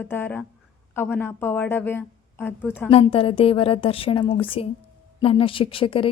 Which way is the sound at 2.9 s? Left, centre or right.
Left.